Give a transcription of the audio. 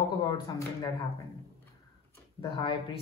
Talk about something that happened. The High Priestess.